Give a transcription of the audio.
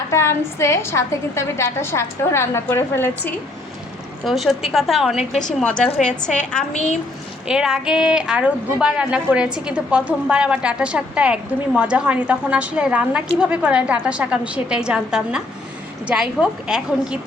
Data আনছে, সাথে কিন্তু আমি ডাটা শাকটাও রান্না করে ফেলেছি। তো সত্যি কথা অনেক বেশি মজার হয়েছে। আমি এর আগে আরও দুবার রান্না করেছি, কিন্তু প্রথমবার আমার ডাঁটা শাকটা একদমই মজা হয়নি। তখন আসলে রান্না কিভাবে করা হয় ডাঁটা শাক আমি সেটাই জানতাম না। যাই হোক, এখন কি।